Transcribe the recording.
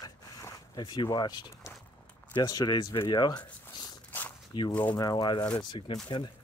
If you watched yesterday's video, you will know why that is significant.